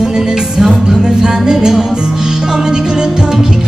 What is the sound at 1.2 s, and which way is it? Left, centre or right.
Music, right.